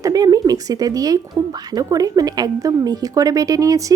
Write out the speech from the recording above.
তবে আমি মিক্সিতে দিয়েই খুব ভালো করে মানে একদম মিহি করে বেটে নিয়েছি।